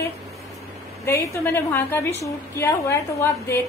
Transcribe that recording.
गई तो मैंने वहां का भी शूट किया हुआ है, तो वो आप देख।